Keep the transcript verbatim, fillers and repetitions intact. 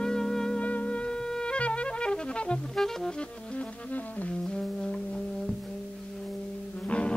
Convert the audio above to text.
(no speech)